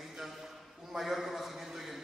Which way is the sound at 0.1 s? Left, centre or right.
Centre.